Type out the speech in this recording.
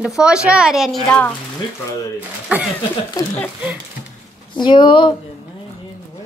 The for sure det ni dag. Mycket det. Jo.